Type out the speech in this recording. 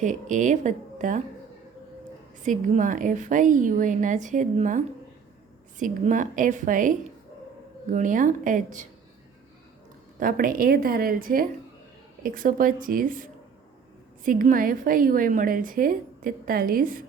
છે એ વત્તા sigma FI યુઆઈના છેદમાં સિગ્મા એફઆઈ ગુણ્યા એચ. તો આપણે એ ધારેલ છે 125, sigma FI UI મળેલ છે 43.